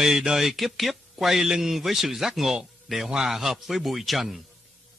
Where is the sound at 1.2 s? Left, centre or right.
Centre.